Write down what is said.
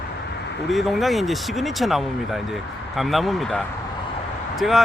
우리 농장이 이제 시그니처 나무입니다. 이제 감나무입니다. 제가